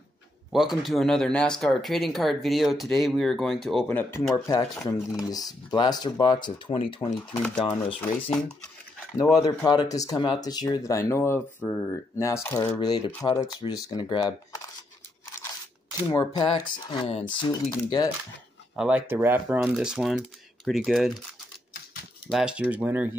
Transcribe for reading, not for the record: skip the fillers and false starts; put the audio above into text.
Welcome to another NASCAR trading card video. Today we are going to open up two more packs from these blaster box of 2023 Donruss Racing. No other product has come out this year that I know of for NASCAR related products. We're just going to grab two more packs and see what we can get. I like the wrapper on this one. Pretty good. Last year's winner, he